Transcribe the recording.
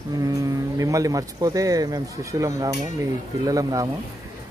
మిమ్మల్ని మర్చిపోతే మేము శిష్యులం కాము, మీ పిల్లలం కాము.